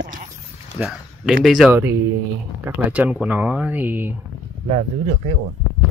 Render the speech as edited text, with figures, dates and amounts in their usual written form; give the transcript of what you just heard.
Dạ. Đến bây giờ thì các lá chân của nó thì là giữ được cái ổn.